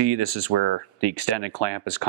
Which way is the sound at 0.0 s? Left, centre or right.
Right.